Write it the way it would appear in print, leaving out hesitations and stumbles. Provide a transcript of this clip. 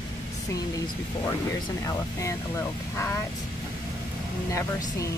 Seen these before. Here's an elephant, a little cat. Never seen.